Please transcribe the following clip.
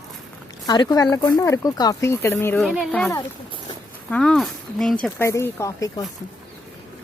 అరకు వెళ్ళకుండా అరకు కాఫీ ఇక్కడ మీరు. నేను వెళ్ళాను అరకు. నేను చెప్పేది ఈ కాఫీ కోసం.